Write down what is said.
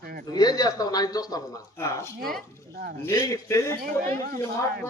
నువ్వేం చేస్తావు? నేను చూస్తాను. నీకు తెలియకపోతే నీకు ఈ మాట.